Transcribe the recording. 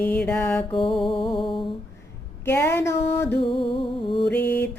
ডাকো, কেন দূরে?